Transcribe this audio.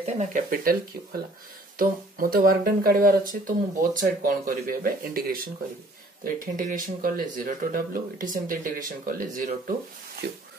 ନା capital Q ହେଲା। ତ ମତେ ୱାର୍କ ଡନ୍ କାଢିବାର ଅଛି, ତ ମୁଁ ବୋଥ ସାଇଡ କଣ କରିବି ଏବେ? ଇଣ୍ଟିଗ୍ରେସନ କରିବି। ତ ଏଠି ଇଣ୍ଟିଗ୍ରେସନ କଲେ 0 ଟୁ W, ଏଠି ସେମିତି ଇଣ୍ଟିଗ୍ରେସନ କଲେ 0 ଟୁ କ୍ୟୁ।